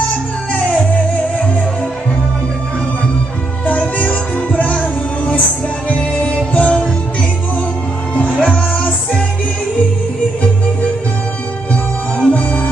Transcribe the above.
Tarde o temprano estaré contigo para seguir.